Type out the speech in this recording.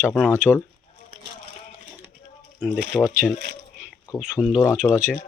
আপনার আঁচল দেখতে পাচ্ছেন, খুব সুন্দর আঁচল আছে।